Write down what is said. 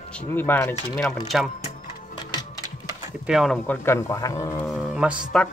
93 đến 95%. Tiếp theo là một con cần của hãng Mastag.